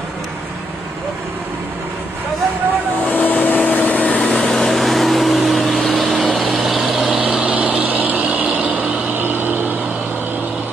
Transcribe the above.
(no speech)